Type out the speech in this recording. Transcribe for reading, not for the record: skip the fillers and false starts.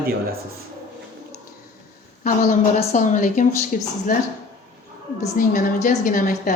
Deya olasiz? Avvalambor, assalomu alaykum, xush kelibsizlar. Bizning mana mijozgina maktab.